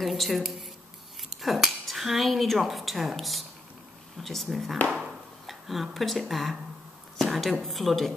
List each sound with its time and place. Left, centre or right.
0.0 s speech: centre